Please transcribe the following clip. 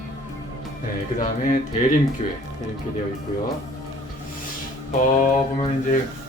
네, 그 다음에 대림교회 되어 있고요. 보면 이제